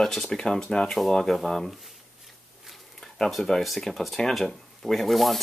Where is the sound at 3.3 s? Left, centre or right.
Centre.